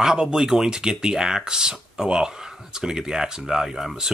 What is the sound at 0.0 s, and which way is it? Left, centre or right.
Speech, right.